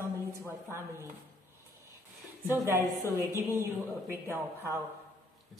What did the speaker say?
Family to my family. So guys, so we're giving you a breakdown of how.